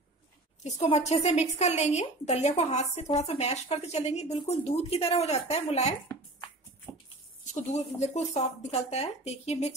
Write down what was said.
इसको हम अच्छे से मिक्स कर लेंगे। दलिया को हाथ से थोड़ा सा मैश करते चलेंगे, बिल्कुल दूध की तरह हो जाता है मुलायम। इसको दूध बिल्कुल सॉफ्ट निकलता है। देखिए मिक्स।